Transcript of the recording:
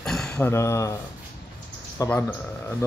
أنا طبعا.